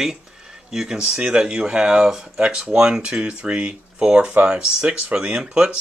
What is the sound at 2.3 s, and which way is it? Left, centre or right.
Speech, right.